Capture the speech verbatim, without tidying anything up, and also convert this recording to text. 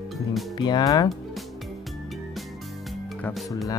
Limpiar. Capsular.